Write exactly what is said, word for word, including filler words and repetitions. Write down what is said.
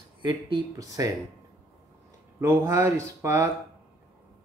eighty percent. लोहा इस्पात।